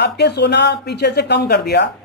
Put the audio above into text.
आपके सोना पीछे से कम कर दिया।